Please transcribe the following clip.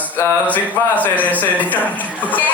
ซิกมาเซเนเซเนียม แก